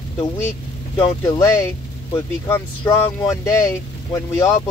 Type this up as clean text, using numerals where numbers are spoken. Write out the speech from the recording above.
The weak don't delay, but become strong one day when we all